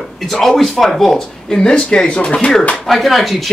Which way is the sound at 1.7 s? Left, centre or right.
Left.